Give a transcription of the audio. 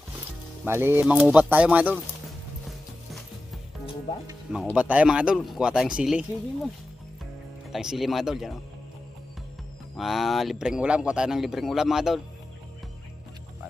Bali, mangubat tayo mga idol. Mangubat? Mangubat tayo mga idol. Kuha tayong sili. Sili mo. Kuha tayong sili mga idol. Dyan, oh. Mga libreng ulam. Kuha tayo ng libreng ulam mga idol.